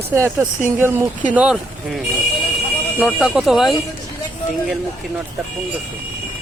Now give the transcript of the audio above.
একটা সিঙ্গেল মুখী নর। নরটা কত ভাই? সিঙ্গেল মুখী নটটা 1500।